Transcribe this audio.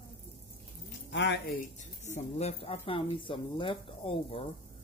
I ate some left. I found me some leftover.